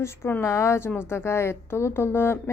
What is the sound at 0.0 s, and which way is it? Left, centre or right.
A woman's voice, left.